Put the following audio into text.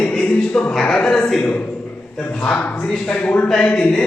এই জিনিসটা তো ভাগ আকারে ছিল, তা ভাগ জিনিসটাকে উল্টাই দিলে।